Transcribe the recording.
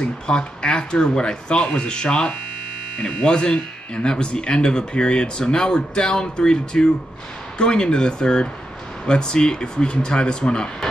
Puck after what I thought was a shot, and it wasn't, and that was the end of a period. So now we're down 3-2 going into the third. Let's see if we can tie this one up.